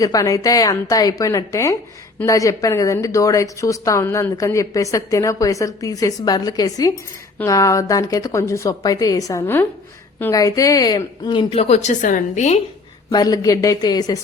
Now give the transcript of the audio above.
పని అయితే అంతా అయిపోయినట్టే. ఇందా చెప్పాను కదండి, దూడైతే చూస్తా ఉంది, అందుకని చెప్పేసి అది తినపోయేసరికి తీసేసి బర్రెలకేసి దానికైతే కొంచెం సొప్పు అయితే వేసాను. ఇంకా అయితే ఇంట్లోకి వచ్చేసానండి. బర్రెలకి గడ్డి అయితే వేసేసి.